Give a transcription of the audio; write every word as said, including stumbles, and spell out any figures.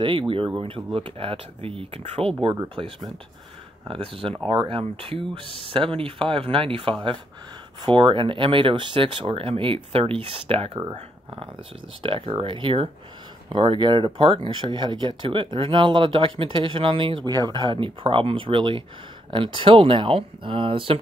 Today we are going to look at the control board replacement. Uh, this is an R M two seventy-five ninety-five for an M eight oh six or M eight thirty stacker. Uh, this is the stacker right here. I've already got it apart. I'm gonna show you how to get to it. There's not a lot of documentation on these. We haven't had any problems really until now. Uh, the symptom